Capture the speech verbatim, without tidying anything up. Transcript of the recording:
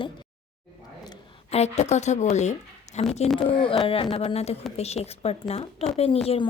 আর একটা কথা বলি, আমি কিন্তু রান্নাবান্নাতে খুব বেশি এক্সপার্ট না, তবে নিজের।